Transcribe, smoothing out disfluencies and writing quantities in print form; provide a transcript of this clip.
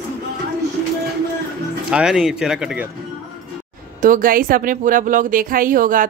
आया नहीं, चेहरा कट गया था। तो गाइस आपने पूरा ब्लॉग देखा ही होगा।